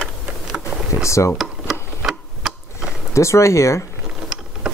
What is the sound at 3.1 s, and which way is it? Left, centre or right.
Speech, left.